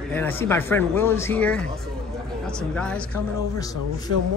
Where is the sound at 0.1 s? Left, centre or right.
Centre.